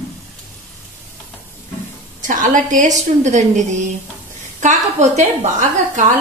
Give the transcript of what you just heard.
చాలా టేస్ట్ ఉంటుందండి ఇది. కాకపోతే బాగా.